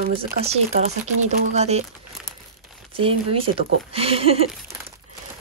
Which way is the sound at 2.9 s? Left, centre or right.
Centre.